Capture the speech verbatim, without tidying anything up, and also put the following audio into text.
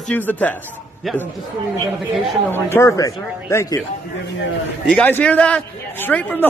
Refuse the test. Yeah, just give me your identification. And we're Perfect. Thank you. You guys hear that? Straight from the